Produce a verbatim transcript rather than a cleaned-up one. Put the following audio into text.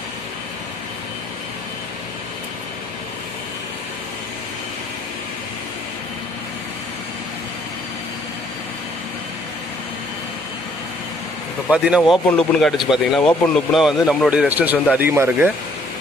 இப்போ பார்த்தீங்கன்னா ஓப்பன் லூப்புன்னு காட்டுச்சு பார்த்தீங்களா. ஓப்பன் லூப்னா வந்து நம்மளுடைய ரெசிஸ்டன்ஸ் வந்து அதிகமாக இருக்குது.